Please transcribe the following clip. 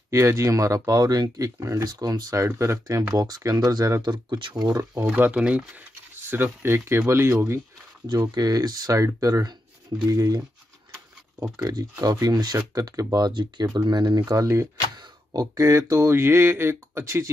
ये है जी हमारा पावर बैंक। एक मिनट, इसको हम साइड पे रखते हैं। बॉक्स के अंदर ज़्यादातर कुछ और होगा तो नहीं, सिर्फ एक केबल ही होगी जो कि इस साइड पर दी गई है। ओके जी, काफ़ी मशक्क़त के बाद जी केबल मैंने निकाल ली है। ओके, तो ये एक अच्छी चीज़।